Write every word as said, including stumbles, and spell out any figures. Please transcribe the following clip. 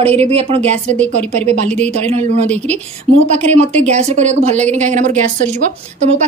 କଡ଼େଇରେ ବି ଆପଣ ଗ୍ୟାସ୍ରେ ଦେଇ କରିପାରିବେ, ବାଲି ଦେଇ ତଳେ, ନହେଲେ ଲୁଣ ଦେଇକିରି। ମୋ ପାଖରେ, ମୋତେ ଗ୍ୟାସ୍ରେ କରିବାକୁ ଭଲ ଲାଗେନି, କାହିଁକିନା ମୋର ଗ୍ୟାସ୍ ସରିଯିବ। ତ ମୋ।